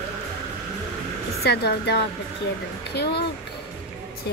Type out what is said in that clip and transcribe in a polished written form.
I sad ovde opet jedan krug.